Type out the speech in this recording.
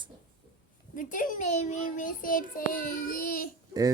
Bütün meyve ve sebzeleri.